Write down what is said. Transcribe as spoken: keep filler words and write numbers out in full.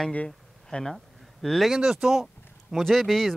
है ना। लेकिन दोस्तों मुझे भी इस।